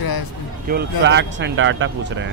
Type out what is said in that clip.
रहा है इसमें। केवल facts and data पूछ रहे हैं।